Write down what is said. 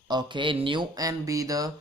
Okay, new and Bidar.